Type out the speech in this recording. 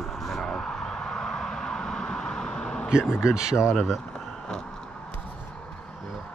Getting a good shot of it. Yeah.